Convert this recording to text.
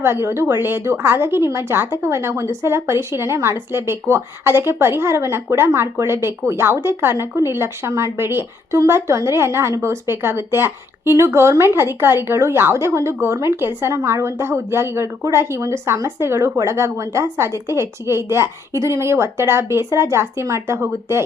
ಆಗಿರೋದು ಒಳ್ಳೆಯದು. ಹಾಗಾಗಿ ನಿಮ್ಮ ಜಾತಕವನ್ನು ಒಂದು ಸಲ ಪರಿಶೀಲನೆ ಮಾಡಿಸಲೇಬೇಕು. ಅದಕ್ಕೆ ಪರಿಹಾರವನ್ನು ಕೂಡ ಮಾಡಿಕೊಳ್ಳಬೇಕು. ಯಾವುದೇ ಕಾರಣಕ್ಕೂ ನಿರ್ಲಕ್ಷ್ಯ ಮಾಡಬೇಡಿ, ತುಂಬ ತೊಂದರೆಯನ್ನು ಅನುಭವಿಸಬೇಕಾಗುತ್ತೆ. ಇನ್ನು ಗೌರ್ಮೆಂಟ್ ಅಧಿಕಾರಿಗಳು, ಯಾವುದೇ ಒಂದು ಗೌರ್ಮೆಂಟ್ ಕೆಲಸನ ಮಾಡುವಂತಹ ಉದ್ಯೋಗಿಗಳಿಗೂ ಕೂಡ ಈ ಒಂದು ಸಮಸ್ಯೆಗಳು ಒಳಗಾಗುವಂತಹ ಸಾಧ್ಯತೆ ಹೆಚ್ಚಿಗೆ ಇದೆ. ಇದು ನಿಮಗೆ ಒತ್ತಡ, ಬೇಸರ ಜಾಸ್ತಿ ಮಾಡ್ತಾ ಹೋಗುತ್ತೆ.